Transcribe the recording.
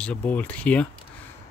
There's a bolt here.